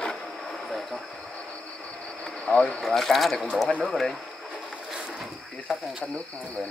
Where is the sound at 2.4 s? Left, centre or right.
Left.